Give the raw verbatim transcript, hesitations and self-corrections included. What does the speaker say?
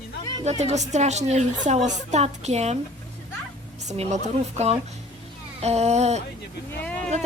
Dlatego strasznie rzucało statkiem, w sumie motorówką. E,